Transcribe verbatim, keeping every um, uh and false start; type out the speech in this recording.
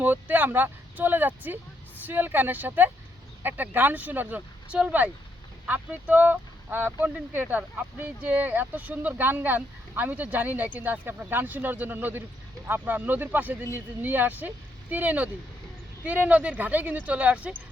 মুহূর্তে আমরা চলে যাচ্ছি সুয়েল খানের সাথে একটা গান শোনার জন্য। চল ভাই, আপনি তো কন্টেন্ট ক্রিয়েটার, আপনি যে এত সুন্দর গান গান আমি তো জানি না, কিন্তু আজকে আপনার গান শোনার জন্য নদীর আপনার নদীর পাশে যে নিয়ে- নিয়ে আসছি, তীরে নদী, তীরে নদীর ঘাটে কিন্তু চলে আসছি।